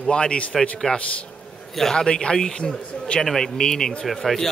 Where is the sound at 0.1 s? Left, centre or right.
Left.